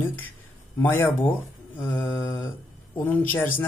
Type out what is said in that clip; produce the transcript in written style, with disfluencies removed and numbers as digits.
Maya bu. Onun içerisine.